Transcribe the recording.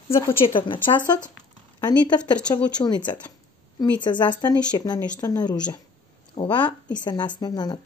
За почеток на часот, Анита втрча во училницата. Мица застана и шепна нешто на Ружа. Оваа и се насмевна на